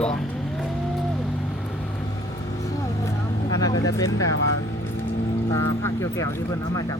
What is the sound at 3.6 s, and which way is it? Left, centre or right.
Speech, left.